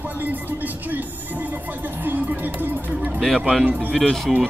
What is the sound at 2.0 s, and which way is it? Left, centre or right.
Music, right.